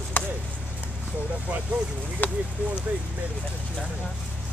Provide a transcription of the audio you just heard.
A day. So that's why I told you, when we get here 7:45, we made it 15 minutes.